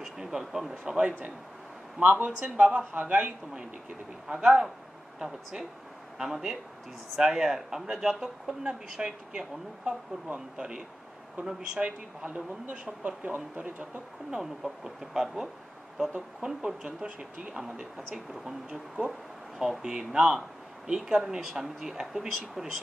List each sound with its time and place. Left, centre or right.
0.0 s speech: centre
2.0 s speech: right
2.8 s a man's voice: right
3.1 s speech: right
5.2 s speech: centre
14.3 s speech: centre